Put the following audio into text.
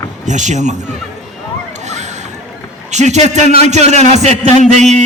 Yaşayamadım. Şirketten, nankörden, hasetten değil.